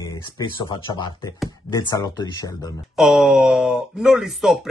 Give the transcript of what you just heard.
Spesso faccia parte del salotto di Sheldon. Oh, non li sto